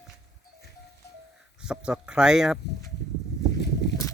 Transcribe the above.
Subscribe นะครับ